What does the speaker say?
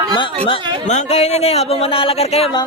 Mangan kayo ni, habang manalagar kayo, mangan.